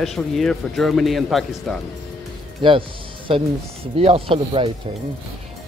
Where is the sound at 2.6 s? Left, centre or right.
Centre.